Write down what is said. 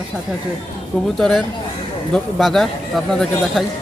সাথে আছে কবুতরের বাজার, তো আপনাদেরকে দেখাই।